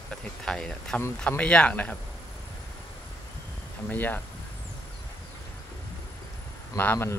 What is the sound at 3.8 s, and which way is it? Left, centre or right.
Speech, left.